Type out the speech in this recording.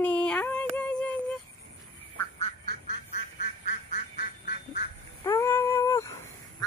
आओ, आओ, आओ, आओ। आओ, आओ, आओ।